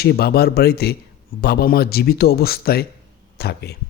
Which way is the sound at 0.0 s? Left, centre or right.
Left.